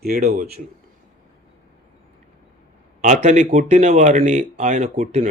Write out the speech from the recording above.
7వ వచనం. అతని కొట్టిన వారిని ఆయన కొట్టిన.